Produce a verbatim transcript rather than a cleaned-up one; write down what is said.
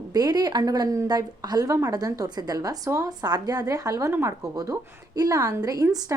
ಬೇರೆ ಹಣ್ಣುಗಳಿಂದ ಹಲ್ವ ಮಾಡೋದನ್ನು ತೋರಿಸಿದ್ದಲ್ವ, ಸೊ ಸಾಧ್ಯ ಆದರೆ ಹಲ್ವನೂ ಮಾಡ್ಕೋಬೋದು, ಇಲ್ಲ ಅಂದರೆ ಇನ್ಸ್ಟಂಟ್.